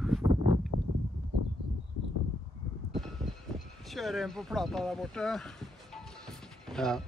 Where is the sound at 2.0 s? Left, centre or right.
Left.